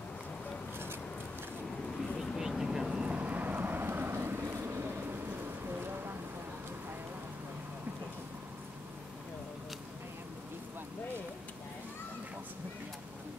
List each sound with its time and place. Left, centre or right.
2.1 s vehicle: centre
3.2 s vehicle: right